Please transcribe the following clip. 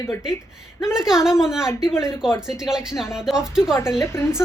Boutique. നമ്മൾ കാണാൻ പോകുന്നത് അടിപൊളി ഒരു coat set collection ആണ്. അത് സോഫ്റ്റ് കോട്ടണിൽ പ്രിൻസസ്.